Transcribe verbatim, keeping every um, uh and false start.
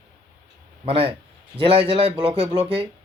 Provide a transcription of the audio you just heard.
মানে জেলায় জেলায়, ব্লকে ব্লকে।